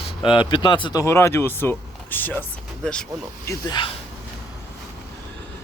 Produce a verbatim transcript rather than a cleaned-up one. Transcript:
Е, п'ятнадцятого радіусу. Щас, де ж воно іде?